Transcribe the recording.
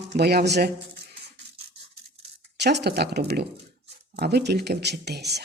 Бо я вже часто так роблю, а ви тільки вчитеся.